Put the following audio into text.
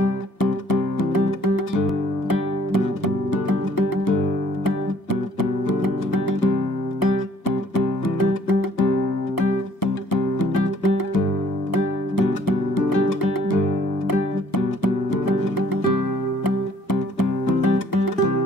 (no speech)